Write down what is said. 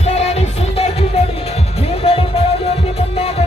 आणि सुंदरची जोडी, ही जोडी पळवली होती मुन्ना.